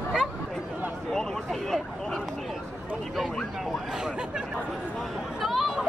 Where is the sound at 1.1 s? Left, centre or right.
Centre.